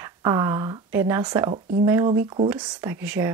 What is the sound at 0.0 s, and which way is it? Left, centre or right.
Speech, centre.